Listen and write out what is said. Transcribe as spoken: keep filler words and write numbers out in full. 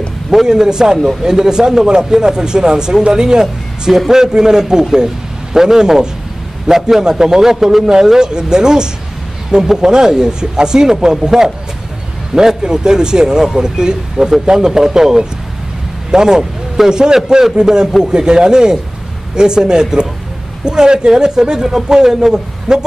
Voy enderezando, enderezando con las piernas flexionadas. En segunda línea, si después del primer empuje ponemos las piernas como dos columnas de, do, de luz, no empujo a nadie. Así no puedo empujar. No es que ustedes lo hicieron, ojo, lo estoy refrescando para todos. ¿Estamos? Entonces yo después del primer empuje que gané ese metro, una vez que gané ese metro no puede, no, no puedo.